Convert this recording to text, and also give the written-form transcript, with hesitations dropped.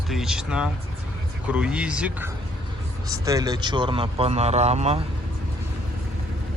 Тична, круїзик, стеля чорна, панорама.